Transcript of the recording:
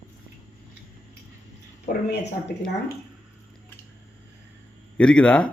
பொறுமையாக சாப்பிட்டுக்கலாம். இருக்குதா?